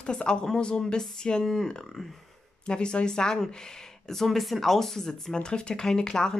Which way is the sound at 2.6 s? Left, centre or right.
Left.